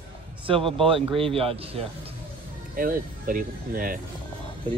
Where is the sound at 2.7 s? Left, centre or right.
Right.